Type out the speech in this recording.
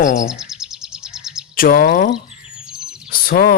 চ, ছ।